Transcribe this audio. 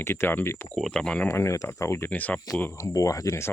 Kita ambil pokok tak mana-mana, tak tahu jenis apa, buah jenis.